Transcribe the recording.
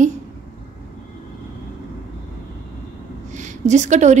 जिस कटोरी